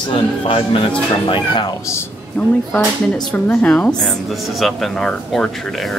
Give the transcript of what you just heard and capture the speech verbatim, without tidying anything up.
Less than five minutes from my house. Only five minutes from the house. And this is up in our orchard area.